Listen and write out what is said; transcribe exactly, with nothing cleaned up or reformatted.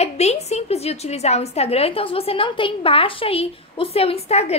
É bem simples de utilizar o Instagram, então se você não tem, baixa aí o seu Instagram.